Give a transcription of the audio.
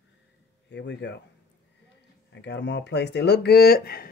Here we go. I got them all placed. They look good.